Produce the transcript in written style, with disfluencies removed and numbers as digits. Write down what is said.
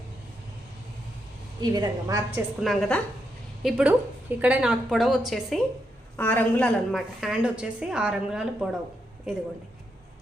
ఈ విధంగా మార్క్ చేసుకున్నాం కదా. ఇప్పుడు ఇక్కడ నాకు పొడవు వచ్చేసి 6 అంగుళాలు అనమాట. హ్యాండ్ వచ్చేసి 6 అంగుళాలు పొడవు. ఇదిగోండి.